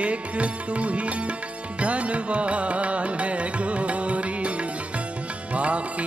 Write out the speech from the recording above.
एक तू ही धनवान है गोरी, बाकी।